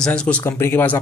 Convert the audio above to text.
Sense उस company के पास।